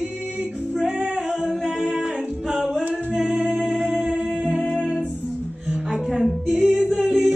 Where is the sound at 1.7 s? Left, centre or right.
Centre.